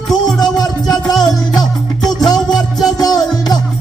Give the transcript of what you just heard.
धूड वरच्या जाळीला, तुझ्या वरच्या जाळीला.